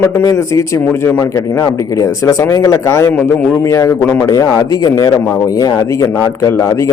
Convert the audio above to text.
மட்டுமே இந்த சிகிச்சை முடிஞ்சிருமான்னு கேட்டிங்கன்னா அப்படி கிடையாது. சில சமயங்களில் காயம் வந்து முழுமையாக குணமடைய அதிக நேரமாகும். ஏன் அதிக நாட்கள், அதிக